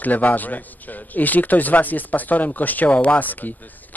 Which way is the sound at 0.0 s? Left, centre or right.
Left.